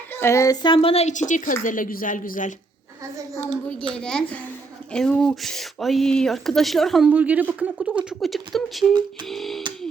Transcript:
Sen bana içecek hazırla güzel güzel. Hamburgeri. Ay arkadaşlar, hamburgere bakın, o kadar çok acıktım ki.